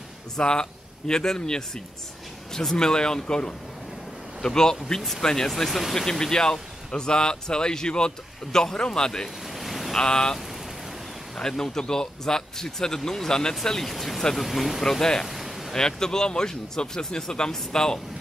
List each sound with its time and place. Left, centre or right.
0.4 s speech: centre
5.5 s speech: centre
5.9 s speech: centre
9.5 s vehicle: centre
9.9 s speech: centre
13.6 s speech: centre
14.8 s speech: centre
15.2 s a sound: centre
15.7 s speech: centre